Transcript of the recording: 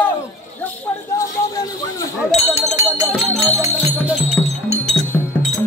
எப்படி?